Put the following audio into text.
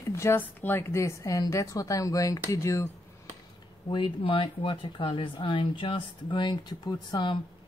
Just like this, and that's what I'm going to do with my watercolors. I'm just going to put some